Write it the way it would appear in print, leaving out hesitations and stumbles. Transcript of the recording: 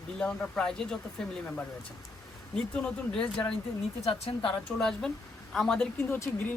বিল্লাল এন্টারপ্রাইজে যত family member রয়েছেন, নিত্য নতুন ড্রেস যারা নিতে নিতে চাচ্ছেন তারা চলে আসবেন। আমাদের কিন্তু হচ্ছে গ্রিন।